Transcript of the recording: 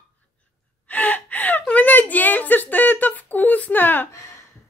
Мы надеемся, что это вкусно.